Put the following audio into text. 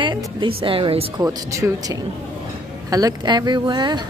This area is called Tooting. I looked everywhere.